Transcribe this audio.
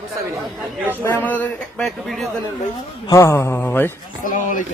ভাই, আমাদের ভাই একটু ভিডিও দেন ভাই। হ্যাঁ হ্যাঁ হ্যাঁ ভাই।